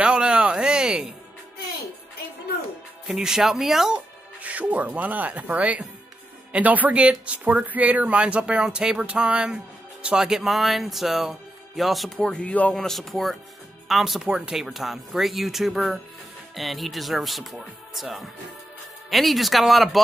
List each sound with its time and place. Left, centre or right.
0.0 s a sound: centre
3.1 s speech: centre
4.4 s speech: right; by 12.1 s centre
12.3 s speech: centre
12.7 s speech: centre